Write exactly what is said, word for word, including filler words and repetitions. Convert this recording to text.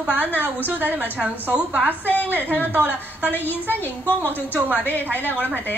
板啊、鬍鬚仔同埋長嫂把聲咧，就聽得多啦。但係現身熒光幕仲做埋俾你睇咧，我諗係第一。